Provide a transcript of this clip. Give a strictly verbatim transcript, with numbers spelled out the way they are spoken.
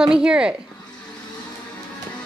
Let me hear it.